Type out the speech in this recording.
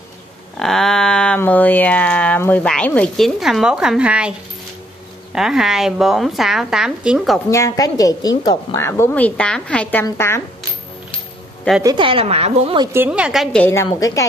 10, 17, 19, 21, 22. Đó, 2, 4, 6, 8, 9 cục nha các anh chị, 9 cục, mã 48 280. Rồi tiếp theo là mã 49 nha các anh chị, là một cái cây.